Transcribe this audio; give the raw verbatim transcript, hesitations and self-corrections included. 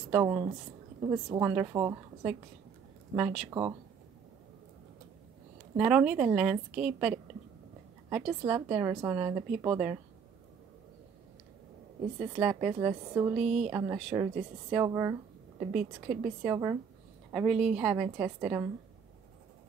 Stones. It was wonderful. It was like magical. Not only the landscape, but I just loved Arizona and the people there. This is lapis lazuli. I'm not sure if this is silver. The beads could be silver. I really haven't tested them.